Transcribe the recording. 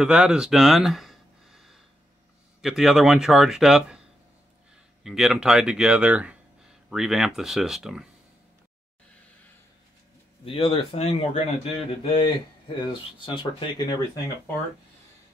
That is done, get the other one charged up and get them tied together, revamp the system. The other thing we're going to do today is, since we're taking everything apart,